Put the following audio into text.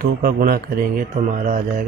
2 का गुणा करेंगे तो हमारा आ जाएगा।